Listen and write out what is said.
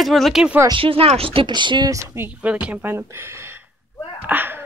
We're looking for our shoes now, our stupid shoes. We really can't find them.